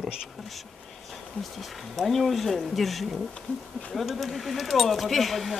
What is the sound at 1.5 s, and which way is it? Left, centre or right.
Speech, centre.